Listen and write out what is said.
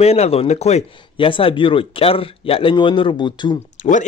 Yana zaune kawai ya sa biro ƙyar ya ɗanyi wani rubutu.